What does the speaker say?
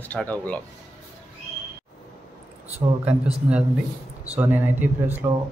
Start our vlog. So కనిపిస్తుంది కదండి. So నేనైతే ఈ ప్లేస్లో